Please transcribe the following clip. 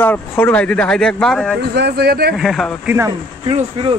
সৰু ভাইটি দেখাই দিয়ে একবাৰ। কি নাম? ফিৰোজ। ফিৰোজ।